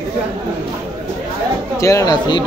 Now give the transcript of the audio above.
Channel আছে।